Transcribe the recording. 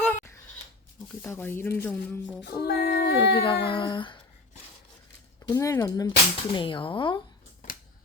여기다가 이름 적는 거고 여기다가 돈을 넣는 봉투네요.